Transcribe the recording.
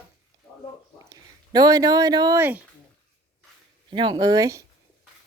โดยโดยโดย พี่น้องเอ๋ย